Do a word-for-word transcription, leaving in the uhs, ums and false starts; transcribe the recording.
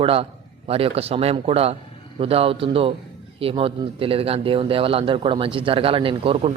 కూడా వారి యొక్క సమయం కూడా వృధా అవుతుందో ఏమవుతుందో తెలియదు. కానీ దేవుని దయ వల్ల అందరూ కూడా మంచి జరగాలని నేను కోరుకుంటున్నాను.